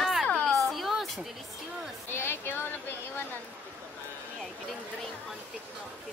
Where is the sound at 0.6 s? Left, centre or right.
Centre.